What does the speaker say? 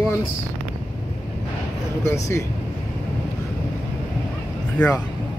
Ones, as you can see. Yeah.